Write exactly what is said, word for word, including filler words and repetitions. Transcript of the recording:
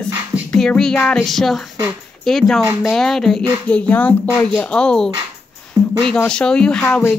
Periodic shuffle. It don't matter if you're young or you're old. We gon' show you how it.